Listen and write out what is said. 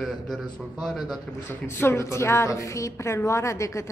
De rezolvare, dar trebuie să fim siguri de toate Soluția ar fi preluarea de către